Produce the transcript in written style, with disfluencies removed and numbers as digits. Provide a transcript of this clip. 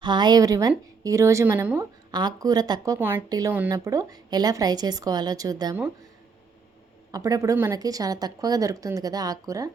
Hi everyone, ఈరోజు మనము ఆకుకూర తక్కువ క్వాంటిటీలో ఉన్నప్పుడు ఎలా ఫ్రై చేసుకోవాలో చూద్దాము. అప్పుడప్పుడు మనకి చాలా తక్కువగా దొరుకుతుంది కదా ఆకుకూర.